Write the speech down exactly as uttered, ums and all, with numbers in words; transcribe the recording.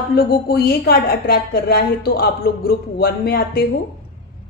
आप लोगों को ये कार्ड अट्रैक्ट कर रहा है तो आप लोग ग्रुप वन में आते हो।